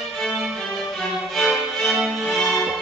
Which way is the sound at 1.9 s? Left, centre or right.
Centre.